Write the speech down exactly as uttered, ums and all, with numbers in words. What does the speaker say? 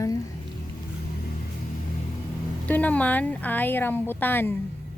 Ito naman ay rambutan.